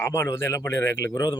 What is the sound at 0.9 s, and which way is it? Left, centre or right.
Speech, left.